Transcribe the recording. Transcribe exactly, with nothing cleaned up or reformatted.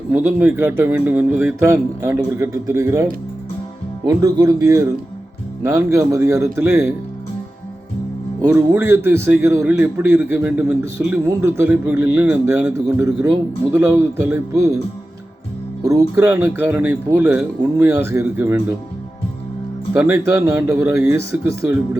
முதன்மை காட்ட வேண்டும் என்பதைத்தான் ஆண்டவர் கற்றுத்தருகிறார். ஒன்று கொரிந்தியர் நான்காம் அதிகாரத்திலே ஒரு ஊழியத்தை செய்கிறவர்கள் எப்படி இருக்க வேண்டும் என்று சொல்லி மூன்று தலைப்புகளிலே நாம் தியானித்துக் கொண்டிருக்கிறோம். முதலாவது தலைப்பு, ஒரு உக்ரானக்காரனை போல உண்மையாக இருக்க வேண்டும். தன்னைத்தான் ஆண்டவராக இயேசு கிறிஸ்து வெளிப்படுத்த.